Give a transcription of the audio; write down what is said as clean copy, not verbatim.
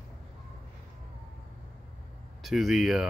To the